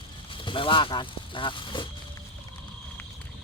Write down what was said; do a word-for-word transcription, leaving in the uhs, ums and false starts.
ไม่ว่ากันนะครับ